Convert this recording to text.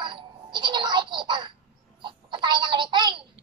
Dito nyo makikita. Punta tayo ng return.